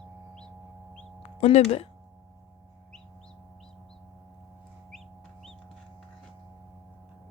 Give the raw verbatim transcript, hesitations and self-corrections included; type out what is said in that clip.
O ne be?